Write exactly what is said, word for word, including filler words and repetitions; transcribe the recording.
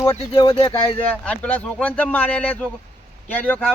વટી જેવો દેખાય છે. અને પેલા છોકરાને ચમ મારે લે? છોકરો કેરીઓ ખાવા.